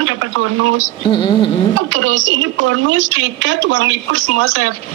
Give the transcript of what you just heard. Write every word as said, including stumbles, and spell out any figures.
Dapat bonus. Mm-mm. Terus ini bonus, tiket, uang libur semua saya.